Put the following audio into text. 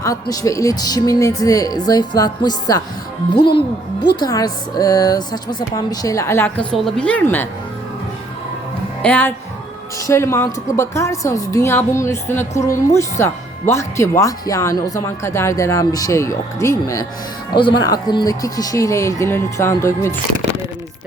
Atmış ve iletişiminizi zayıflatmışsa bunun bu tarz saçma sapan bir şeyle alakası olabilir mi? Eğer şöyle mantıklı bakarsanız dünya bunun üstüne kurulmuşsa vah ki vah, yani o zaman kader denen bir şey yok, değil mi? O zaman aklımdaki kişiyle ilgili lütfen duygu ve düşüncelerimizde.